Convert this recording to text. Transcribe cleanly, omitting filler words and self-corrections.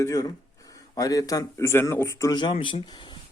Ediyorum. Ayrıyeten üzerine oturtacağım için.